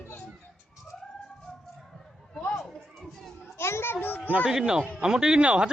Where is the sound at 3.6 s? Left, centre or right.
Left.